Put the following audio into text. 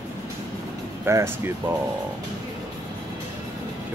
Basketball.